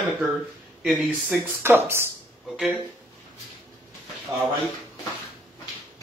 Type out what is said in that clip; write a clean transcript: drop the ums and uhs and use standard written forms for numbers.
Vinegar in these 6 cups, okay? All right.